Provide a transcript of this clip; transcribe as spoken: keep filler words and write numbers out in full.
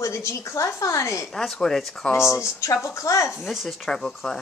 With a G clef on it. That's what it's called. Missus Treble Clef. Missus Treble Clef.